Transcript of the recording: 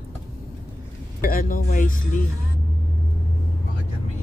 Ano, wisely. Bakit yan may